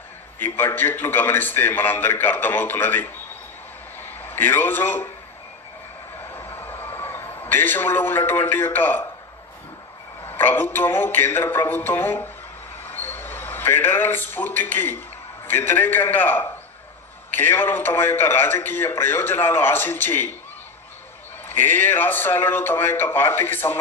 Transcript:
ఈ బడ్జెట్ను గమనిస్తే మనందరికీ అర్థమవుతున్నది. ఈరోజు దేశంలో ఉన్నటువంటి యొక్క ప్రభుత్వము, కేంద్ర ప్రభుత్వము ఫెడరల్ స్ఫూర్తికి వ్యతిరేకంగా కేవలం తమ యొక్క రాజకీయ ప్రయోజనాలు ఆశించి ఏ ఏ రాష్ట్రాలలో తమ యొక్క పార్టీకి సంబంధించి.